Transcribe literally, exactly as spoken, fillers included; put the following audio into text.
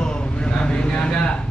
Cabenya ada.